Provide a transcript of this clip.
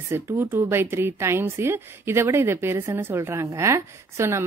2 2/3 times இதை விட இதை பெருசுன்னு சொல்கிறாங்க. ஸோ நம்ம